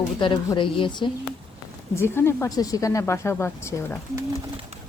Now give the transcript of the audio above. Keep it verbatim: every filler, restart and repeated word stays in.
কবুতরে ভরে গিয়েছে, যেখানে পারছে সেখানে বাসা বাঁধছে ওরা।